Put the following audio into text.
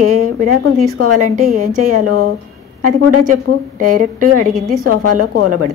విడాకులు తీసుకోవాలంటే ఏం చేయాలో అది కూడా చెప్పు, డైరెక్ట్గా అడిగింది సోఫాలో కూలబడి.